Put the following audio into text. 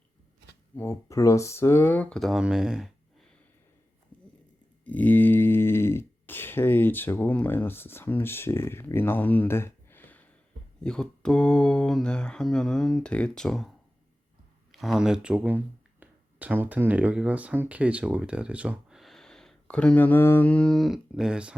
뭐 플러스 그 다음에 2k 제곱 마이너스 30이 나오는데 이것도 네, 하면은 되겠죠. 아, 네, 조금 잘못했네. 여기가 3k 제곱이 돼야 되죠. 그러면은 네,